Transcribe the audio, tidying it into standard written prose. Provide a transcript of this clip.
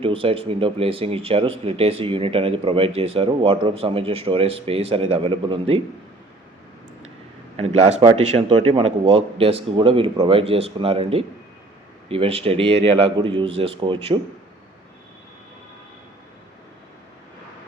Two sides window placing ఇచ్చారు. Split AC unit అనేది provide చేశారు. వార్డ్రోబ్ సంబంధించిన స్టోరేజ్ స్పేస్ అనేది అవైలబుల్ ఉంది. And glass partition తోటి మనకు వర్క్ డెస్క్ కూడా వీళ్ళు ప్రొవైడ్ చేసుకున్నారండి. Even study area లాగా కూడా యూజ్ చేసుకోవచ్చు.